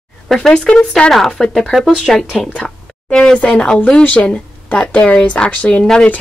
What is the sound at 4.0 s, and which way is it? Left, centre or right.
Speech, left.